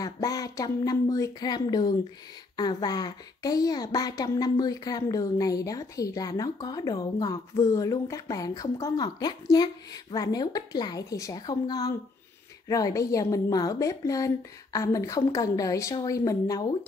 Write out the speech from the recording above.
350 gram đường. Và cái 350 gram đường này đó thì là nó có độ ngọt vừa luôn các bạn, không có ngọt gắt nhé. Và nếu ít lại thì sẽ không ngon. Rồi bây giờ mình mở bếp lên, mình không cần đợi sôi, mình nấu.